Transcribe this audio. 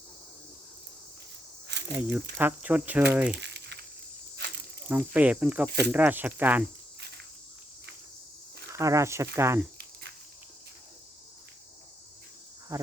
ได้หยุดพักชดเชย น้องเป้มันก็เป็นราชการ ข้าราชการ